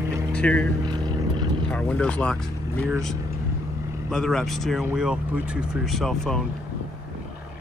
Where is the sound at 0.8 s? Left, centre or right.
Centre.